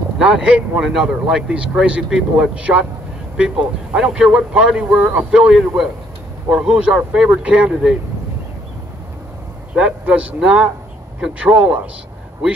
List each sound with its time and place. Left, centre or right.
0.2 s speech: centre
9.8 s speech: centre